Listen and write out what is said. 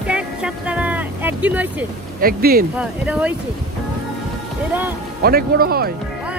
এক সপ্তাহ একদিন হয়েছে। একদিন? হ্যাঁ, এটা হয়েছে। এটা অনেক বড় হয়।